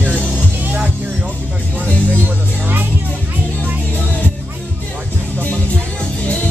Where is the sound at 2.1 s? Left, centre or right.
Right.